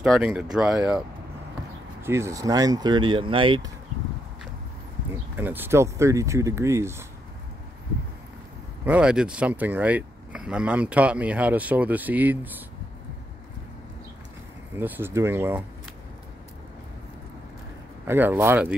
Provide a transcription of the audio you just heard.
Starting to dry up. Jesus, 9:30 at night, and it's still 32 degrees. Well, I did something right. My mom taught me how to sow the seeds, and this is doing well. I got a lot of these.